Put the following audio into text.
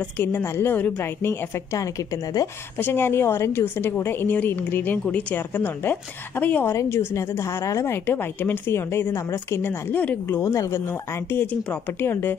സ്കിന്നിന് നല്ലൊരു ബ്രൈറ്റനിങ് എഫക്റ്റാണ് കിട്ടുന്നത്. പക്ഷേ ഞാൻ ഈ ഓറഞ്ച് ജ്യൂസിന്റെ കൂടെ ഇനിയൊരു ഇൻഗ്രീഡിയൻറ്റ് കൂടി ചേർക്കുന്നുണ്ട്. അപ്പോൾ ഈ ഓറഞ്ച് ജ്യൂസിനകത്ത് ധാരാളമായിട്ട് വൈറ്റമിൻ സി ഉണ്ട്. ഇത് നമ്മുടെ സ്കിന്നിന് നല്ലൊരു ഗ്ലോ നൽകുന്നു, anti ageing property ഉണ്ട്.